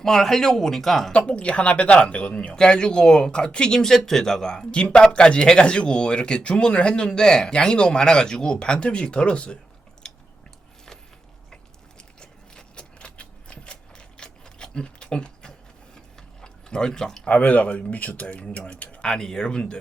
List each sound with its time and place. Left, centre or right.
0.0 s speech: centre
1.3 s speech: left
10.0 s chewing: centre
11.5 s a sound: centre
17.2 s speech: left
19.0 s speech: centre